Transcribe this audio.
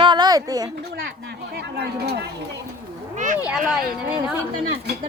ຍໍເລີຍຕິ. ມັນດູລະນະ แซ่บอร่อยอยู่บ่ อร่อยนะ เออ ซิมตัวนั้น